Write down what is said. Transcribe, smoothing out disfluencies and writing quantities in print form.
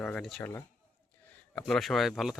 ইনশাআল্লাহ। আপনারা সবাই ভালো।